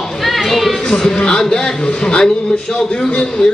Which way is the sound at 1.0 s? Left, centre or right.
Left.